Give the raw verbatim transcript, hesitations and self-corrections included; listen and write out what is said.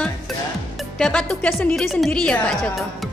Dapat tugas sendiri-sendiri ya, Pak Joko.